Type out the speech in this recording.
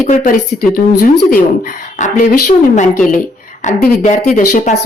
प्रतिकूल परिस्थितीतून झुंज देऊन आपले विश्व निर्माण केले. अगदी विद्यार्थी दशेपासून.